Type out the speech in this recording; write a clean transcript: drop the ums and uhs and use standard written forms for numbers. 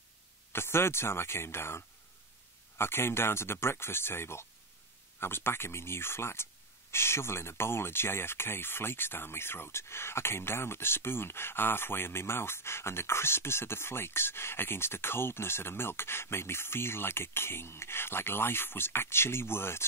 The third time I came down to the breakfast table. I was back in my new flat, shoveling a bowl of JFK flakes down my throat. I came down with the spoon halfway in my mouth, and the crispness of the flakes against the coldness of the milk made me feel like a king, like life was actually worth